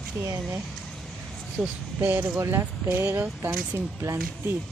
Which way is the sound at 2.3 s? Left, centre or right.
Right.